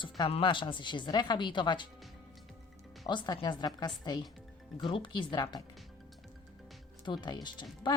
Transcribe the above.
Sówka ma szansę się zrehabilitować. Ostatnia zdrapka z tej grupki zdrapek. Tutaj jeszcze.